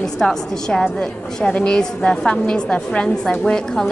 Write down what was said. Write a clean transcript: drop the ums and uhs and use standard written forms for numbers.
Starts to share the news with their families, their friends, their work colleagues.